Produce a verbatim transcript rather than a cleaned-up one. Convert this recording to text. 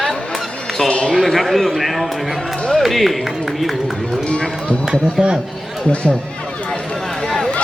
สองนะครับเริ่มแล้วนะครับ นี่ครับลูกนี้โอ้โหลงครับ ถึงจะได้แต้มเปลี่ยนส่ง